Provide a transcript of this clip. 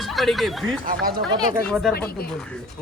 પડી ગઈ ભીસ. આ પાછો કતો કંઈક વધારે પડતું બોલતી.